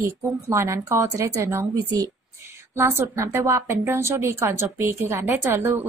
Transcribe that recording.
กุ้งพลอยนั้นก็จะได้เจอน้องวีจิ ล่าสุดนับได้ว่าเป็นเรื่องโชคดีก่อนจบปีคือการได้เจอลูก